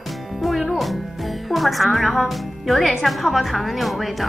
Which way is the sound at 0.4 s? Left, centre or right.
Centre.